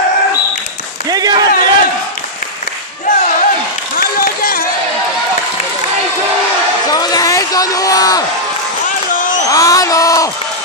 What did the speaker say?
Geh, Gerhard, jetzt! Hallo, Gerhard! So, der hält doch nur! Hallo! Hallo!